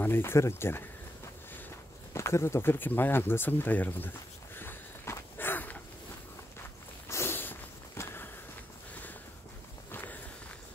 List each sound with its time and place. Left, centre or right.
0.0 s speech: left
2.1 s speech: left
4.6 s walk: left
7.1 s walk: left
9.8 s walk: left